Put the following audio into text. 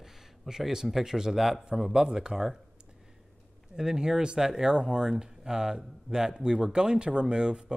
We'll show you some pictures of that from above the car. And then here is that air horn that we were going to remove, but